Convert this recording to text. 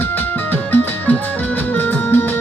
(no speech)